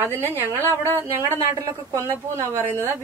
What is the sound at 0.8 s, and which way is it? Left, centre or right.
Speech, right.